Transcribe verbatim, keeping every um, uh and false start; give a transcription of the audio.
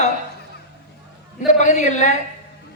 இந்த பகுதிகளில்.